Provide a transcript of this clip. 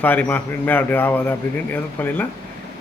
சாரிம்மா, இனிமேல் அப்படி ஆகாது அப்படின்னு எதுவும் சொல்லிடலாம்.